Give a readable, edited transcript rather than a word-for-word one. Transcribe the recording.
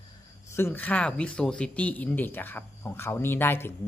ซึ่งค่า Viscosity Index อะครับของเขานี่ได้ถึง